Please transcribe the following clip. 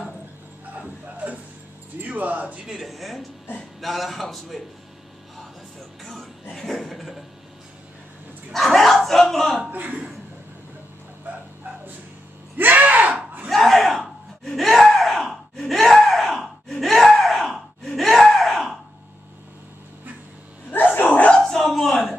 Do you need a hand? No, no, I'm sweet. Oh, that felt good. Let's go. I helped someone! Yeah! Yeah! Yeah! Yeah! Yeah! Yeah! Let's go help someone!